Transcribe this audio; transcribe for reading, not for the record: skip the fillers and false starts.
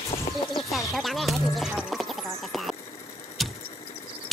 Even if so, just go down there and wait for you to see the gold, and once you get the gold, just.